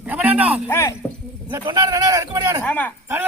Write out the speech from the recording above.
எப்படி என்றால் இந்த தொண்டாடு நேரம் இருக்க முடியாது. ஆமா.